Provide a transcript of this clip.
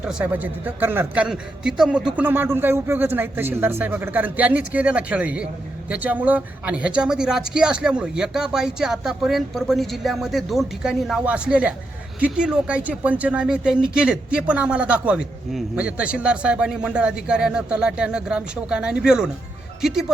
साहेबाच्या तिथं करणार, कारण तिथं मग दुखणं मांडून काही उपयोगच नाही तहसीलदार साहेबाकडे, कारण त्यांनीच केलेला खेळ आहे हे. त्याच्यामुळं आणि ह्याच्यामध्ये राजकीय असल्यामुळं एका बाईचे आतापर्यंत परभणी जिल्ह्यामध्ये दोन ठिकाणी नावं असलेल्या किती लोकांचे पंचनामे त्यांनी केलेत ते पण आम्हाला दाखवावेत. म्हणजे तहसीलदार साहेबांनी, मंडळ अधिकाऱ्यानं, तलाट्यानं, ग्रामसेवकानं आणि बेलोनं किती.